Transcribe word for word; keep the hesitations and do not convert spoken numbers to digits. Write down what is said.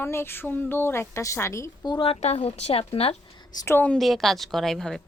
অনেক সুন্দর একটা শাড়ি, পুরাটা হচ্ছে আপনার স্টোন দিয়ে কাজ করা এইভাবে।